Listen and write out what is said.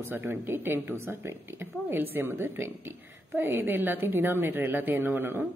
Are 20, 10 2 are 20. அப்போ LCM வந்து 20. இப்போ இது எல்லாத்தையும் டினாமினேட்டர் எல்லாத்தையும் என்ன பண்ணணும்?